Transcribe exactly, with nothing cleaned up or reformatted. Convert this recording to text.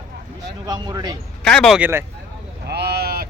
विष्णू गांगुर्डे. काय भाव गेलाय? हा.